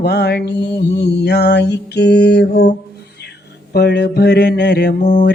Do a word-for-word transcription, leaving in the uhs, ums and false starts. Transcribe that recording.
वाणी ही आई के हो. पळभर नर.